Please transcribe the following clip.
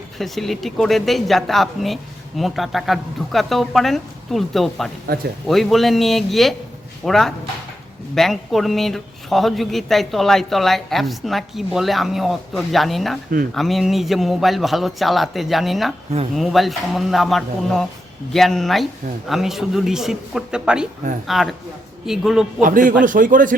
Facility করে দেই যাতে আপনি মোটা টাকা ঢুকাতেও পারেন, তুলতেও পারেন। ওই বলে নিয়ে গিয়ে ওরা ব্যাংক কর্মীর সহযোগিতায় তলায় তলায় অ্যাপস না কি বলে আমি অত জানি না, আমি নিজে মোবাইল ভালো চালাতে জানি না, মোবাইল সম্বন্ধে আমার কোনো জ্ঞান নাই, আমি শুধু রিসিভ করতে পারি আর এগুলো পড়তে পারি। আপনি কি কোনো সই করেছিলেন?